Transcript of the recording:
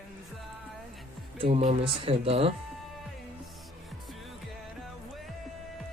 Tu mamy Sheda.